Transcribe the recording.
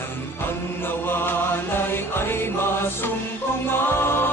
Ang nawalay ay masumpungan.